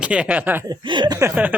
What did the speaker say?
แก้อะไร